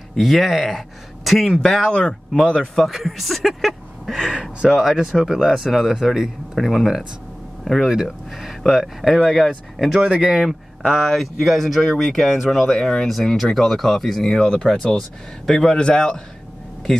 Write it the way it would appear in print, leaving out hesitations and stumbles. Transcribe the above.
Yeah, Team Valor, motherfuckers. So I just hope it lasts another 30, 31 minutes. I really do. But anyway, guys, enjoy the game. You guys enjoy your weekends, run all the errands, and drink all the coffees and eat all the pretzels. Big Brother's out.